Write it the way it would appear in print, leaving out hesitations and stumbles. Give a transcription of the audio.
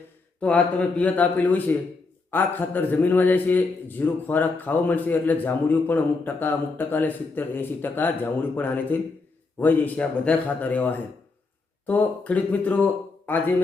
તો આ તમે પિયત આપેલું હોય છે, આ ખાતર જમીનમાં જાય છે, જીરું ખોરાક ખાવા મળશે એટલે જાંબુડિયું પણ અમુક ટકા એટલે 70-80% જાંબુડિયું પણ આનેથી વહી જશે. આ બધા ખાતર એવા છે. તો ખેડૂત મિત્રો, આજે.